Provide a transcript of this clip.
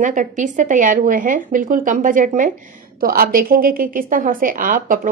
Cut piece से तैयार हुए हैं बिल्कुल कम बजट में। तो आप देखेंगे कि किस तरह से आप कपड़ों।